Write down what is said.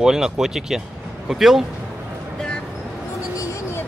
Больно, котики. Купил? Да, но на нее нет.